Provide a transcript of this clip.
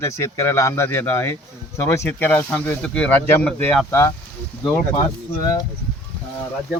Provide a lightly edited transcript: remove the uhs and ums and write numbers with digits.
शेतकऱ्याला अंदाज येणार आहे. सर्व शेतकऱ्याला सांगू येतो की राज्यामध्ये आता जवळपास राज्या.